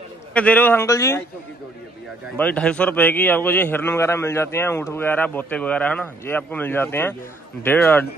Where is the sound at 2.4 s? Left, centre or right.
Centre.